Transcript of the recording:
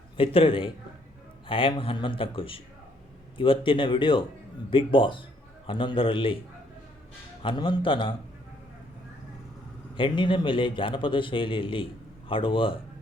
ಮಿತ್ರರೇ, I am Hanumanth Ankush. ಇವತ್ತಿನ video big boss 11ರಲ್ಲಿ ಹನುಮಂತನ ಹೆಣ್ಣಿನ ಮೇಲೆ ಜಾನಪದ ಶೈಲಿಯಲ್ಲಿ ಹಾಡುವ.